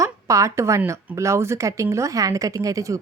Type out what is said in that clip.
Part 1 blouse కటింగ్లో hand cutting అయితే.